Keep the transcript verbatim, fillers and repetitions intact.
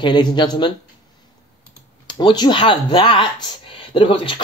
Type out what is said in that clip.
Okay, ladies and gentlemen. Once you have that, then it becomes